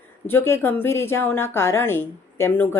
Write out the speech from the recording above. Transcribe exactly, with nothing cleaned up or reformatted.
જો કે ગંભીર ઇજાઓના કારણે તેમનું.